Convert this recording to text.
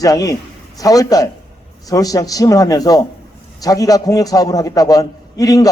시장이 4월달 서울시장 취임을 하면서 자기가 공익사업을 하겠다고 한 1인.